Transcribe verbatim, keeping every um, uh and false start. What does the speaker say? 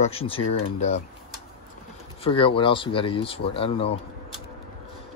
Instructions here and uh, figure out what else we got to use for it. I don't know.